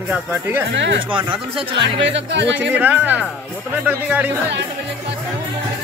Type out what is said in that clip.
के आसपास, ठीक है। पूछ कौन रहा तुमसे चलाने के लिए? पूछ नहीं रहा, वो तो मैंने रख दी गाड़ी में।